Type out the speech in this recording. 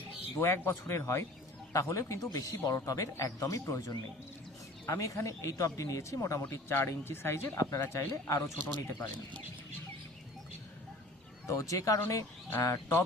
2-1 বছরের হয় তাহলেও কিন্তু বেশি বড় টবের একদমই প্রয়োজন নেই। আমি এখানে এই টবটি নিয়েছি মোটামুটি 4 ইঞ্চি সাইজের, আপনারা চাইলে আরও ছোট নিতে পারেন। তো যে কারণে টব